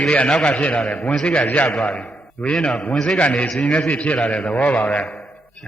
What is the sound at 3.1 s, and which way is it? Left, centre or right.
Speech, left.